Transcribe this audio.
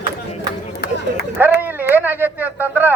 ಖರೆ ಇಲ್ಲಿ ಏನಾಗೈತಿ ಅಂತಂದ್ರ.